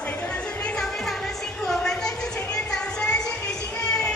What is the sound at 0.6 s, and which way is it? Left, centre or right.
Music, centre.